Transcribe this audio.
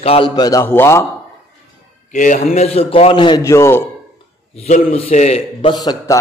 इश्काल पैदा हुआ कि हम में से कौन है जो जुल्म से बच सकता।